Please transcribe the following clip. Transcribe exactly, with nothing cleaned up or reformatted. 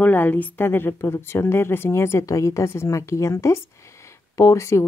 La lista de reproducción de reseñas de toallitas desmaquillantes por si